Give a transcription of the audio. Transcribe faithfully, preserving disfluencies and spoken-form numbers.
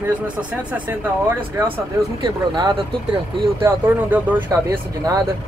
Mesmo essas cento e sessenta horas, graças a Deus não quebrou nada, tudo tranquilo, o trator não deu dor de cabeça de nada.